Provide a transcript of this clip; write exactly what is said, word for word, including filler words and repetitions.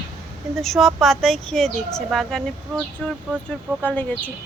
কিন্তু সব পাতাই খেয়ে দিচ্ছে। বাগানে প্রচুর প্রচুর পোকা লেগেছে।